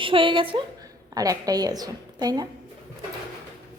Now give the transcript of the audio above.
হয়ে গেছে, আর একটাই আছে, তাই না?